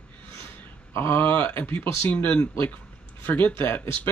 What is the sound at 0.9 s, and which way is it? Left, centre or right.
Speech, left.